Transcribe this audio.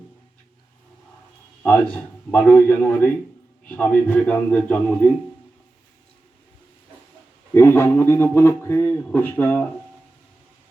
আজ 12ই জানুয়ারি স্বামী বিবেকানন্দের জন্মদিন। এই জন্মদিন উপলক্ষে হোসলা।